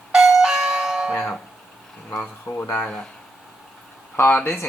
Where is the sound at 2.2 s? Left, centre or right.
Left.